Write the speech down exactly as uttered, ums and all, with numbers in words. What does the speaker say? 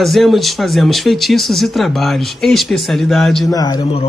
Fazemos e desfazemos feitiços e trabalhos, especialidade na área amorosa.